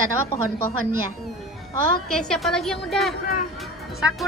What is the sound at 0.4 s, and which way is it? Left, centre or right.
Speech, right.